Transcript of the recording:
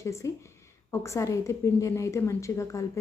చేసి ఒకసారి అయితే పిండిని అయితే మంచిగా కలిపే.